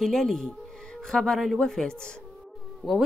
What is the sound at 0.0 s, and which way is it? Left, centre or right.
A woman's voice, centre.